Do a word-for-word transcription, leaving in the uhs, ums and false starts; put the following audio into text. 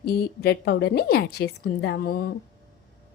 ఈ బ్రెడ్ పౌడర్ని యాడ్ చేసుకుందాము.